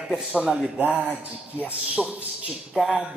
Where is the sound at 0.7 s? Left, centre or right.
Right.